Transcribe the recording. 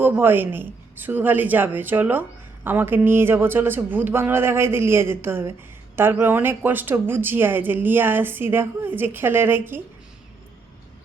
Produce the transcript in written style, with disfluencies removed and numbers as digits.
ভয় নেই, শুধু খালি যাবে, চলো আমাকে নিয়ে যাবো, চলো। সে ভূত বাংলা দেখাইতে লিয়ে যেতে হবে। তারপরে অনেক কষ্ট বুঝিয়া যে লিয়া আসছি, দেখো এই যে খেলে রে কি।